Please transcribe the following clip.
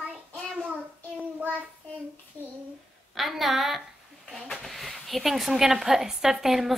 Animals in Washington. I'm not. Okay. He thinks I'm going to put his stuffed animals.